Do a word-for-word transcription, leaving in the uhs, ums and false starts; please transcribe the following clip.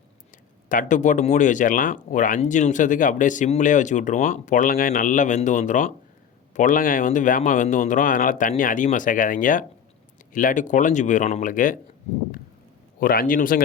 தட்டு போட்டு மூடி வச்சிடலாம். ஒரு அஞ்சு நிமிஷத்துக்கு அப்படியே சிம்லேயே வச்சு விட்ருவோம். புடலங்காய் நல்லா வெந்து வந்துடும். புடலங்காய் வந்து வேகமாக வெந்து வந்துடும். அதனால் தண்ணி அதிகமாக சேர்க்காதீங்க, இல்லாட்டி குழஞ்சி போயிடும் நம்மளுக்கு. ஒரு அஞ்சு நிமிஷம்.